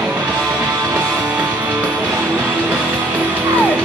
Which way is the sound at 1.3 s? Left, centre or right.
Right.